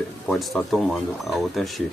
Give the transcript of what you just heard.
Pode estar tomando a outra xícara.